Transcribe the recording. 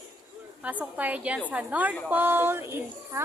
Pasok tayo dyan sa North Pole in